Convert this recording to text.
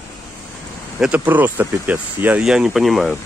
Это просто пипец. Я не понимаю.